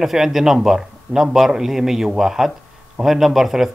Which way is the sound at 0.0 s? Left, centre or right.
Centre.